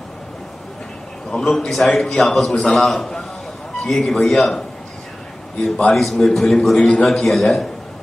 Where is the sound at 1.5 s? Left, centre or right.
Centre.